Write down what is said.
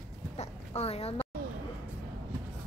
But on.